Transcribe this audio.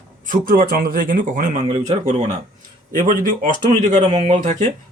শুক্র বা চন্দ্র থেকে কিন্তু কখনোই মাঙ্গলিক বিচার করবো না। এরপর যদি অষ্টমে যদি কারো মঙ্গল থাকে,